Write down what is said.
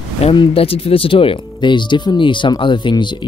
And that's it for this tutorial. There's definitely some other things